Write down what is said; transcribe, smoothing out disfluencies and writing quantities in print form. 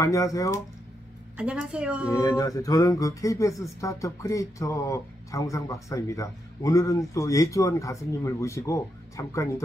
안녕하세요. 안녕하세요. 예, 안녕하세요. 저는 그 KBS 스타트업 크리에이터 장우상 박사입니다. 오늘은 또 예지원 가수님을 모시고 잠깐.